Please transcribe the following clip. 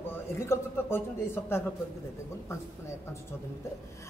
Agriculture ତ କହିଛନ୍ତି ଏଇ ସପ୍ତାହରେ କରିକି ଦେବେ ବୋଲି, ମାନେ 5-6 ଦିନ ଭିତରେ।